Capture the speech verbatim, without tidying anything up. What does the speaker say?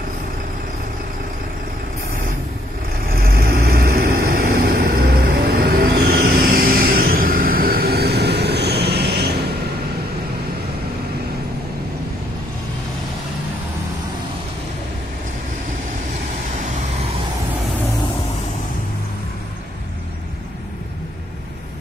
(no speech)